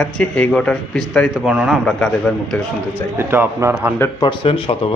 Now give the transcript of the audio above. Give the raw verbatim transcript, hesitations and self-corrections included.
এই গরুটার বিস্তারিত বর্ণনা আমরা কাদের ভাইয়ের মুখ থেকে শুনতে চাই। এটা আপনার হান্ড্রেড পার্সেন্ট শতভাগ।